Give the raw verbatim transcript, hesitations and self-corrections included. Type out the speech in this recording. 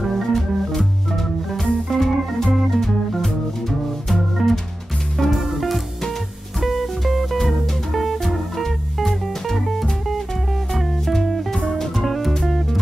(no speech)